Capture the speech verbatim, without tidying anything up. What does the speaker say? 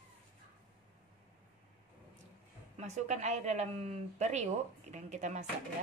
Masukkan air dalam periuk dan kita masak ya.